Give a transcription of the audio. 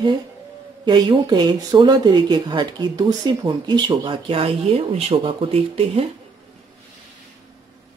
है, या यूं कहें 16 दरी के घाट की दूसरी भूमि की शोभा क्या आई है, उन शोभा को देखते हैं।